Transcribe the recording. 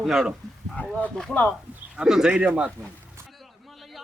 લડો. આ તો જઈ રહ્યા માથમાં.